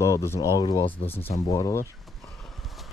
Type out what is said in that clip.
Dağdasın, ağır vasıtasın sen bu aralar.